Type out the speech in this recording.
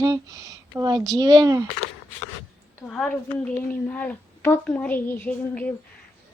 હવે જીવે ને તો સારું, કેમ કે એની માં લગભગ મરી ગઈ છે, કેમ કે.